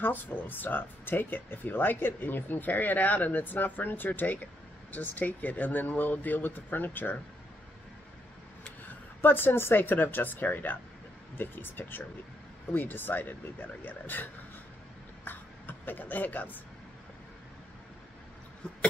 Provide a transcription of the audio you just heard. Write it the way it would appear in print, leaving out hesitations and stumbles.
House full of stuff. Take it. If you like it and you can carry it out and it's not furniture, take it. Just take it, and then we'll deal with the furniture. But since they could have just carried out Vicky's picture, we decided we better get it. I got the hiccups.